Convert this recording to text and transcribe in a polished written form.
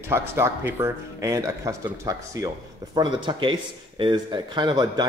Tuck stock paper and a custom tuck seal. The front of the Tuckace is a kind of a